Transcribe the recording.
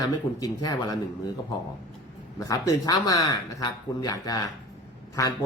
นำให้คุณกินแค่วันละหนึ่งมื้อก็พอ นะครับ ตื่นเช้ามานะครับ คุณอยากจะ ทานโปร